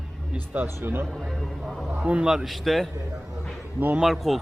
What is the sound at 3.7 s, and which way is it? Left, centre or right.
Speech, right.